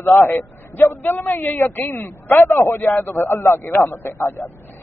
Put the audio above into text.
है। जब दिल में ये यकीन पैदा हो जाए तो फिर अल्लाह की रहमतें आ जाती।